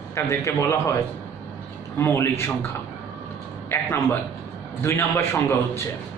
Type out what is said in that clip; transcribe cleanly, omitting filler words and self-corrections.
তাদেরকে বলা হয় মৌলিক সংখ্যা। এক নাম্বার। দুই নাম্বার সংজ্ঞা হচ্ছে,